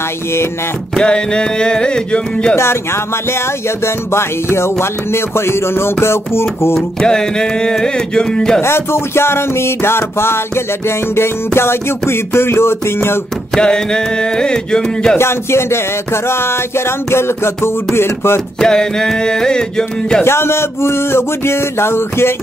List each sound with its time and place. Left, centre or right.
0.9 s music: centre
2.5 s music: left
7.0 s music: centre
8.5 s music: left
13.6 s music: centre
15.1 s music: left
18.6 s music: centre
20.2 s music: left